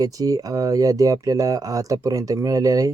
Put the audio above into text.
याची यादी आपल्याला आतापर्यंत मिळाली आहे.